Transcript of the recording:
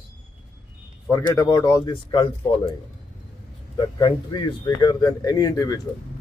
Forget about all this cult following. The country is bigger than any individual.